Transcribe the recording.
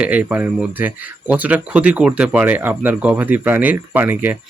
এই পানির মধ্যে কতটা ক্ষতি করতে পারে আপনার গবাদি প্রাণীর পানিকে।